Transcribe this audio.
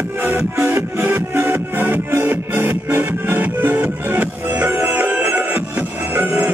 (no speech)